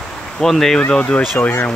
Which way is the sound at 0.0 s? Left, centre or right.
Centre.